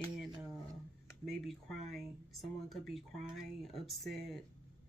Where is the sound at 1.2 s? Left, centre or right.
Centre.